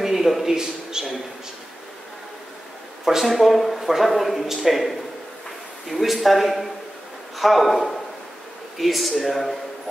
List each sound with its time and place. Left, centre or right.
0.0 s a sound: centre
1.0 s speech: centre
3.3 s speech: centre